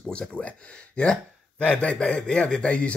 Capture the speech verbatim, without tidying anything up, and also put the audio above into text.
Boys everywhere. Yeah? They, they, they, yeah, they, they use.